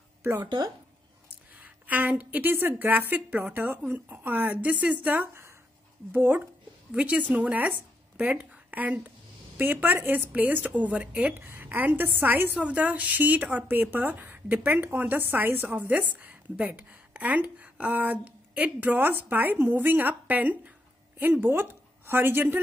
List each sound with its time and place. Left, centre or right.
1.6 s a woman's voice: right
11.3 s a woman's voice: right